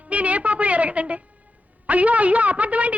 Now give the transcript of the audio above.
నేను ఏ పాపం ఎరగనండి. అయ్యో అయ్యో, అబద్ధమండి.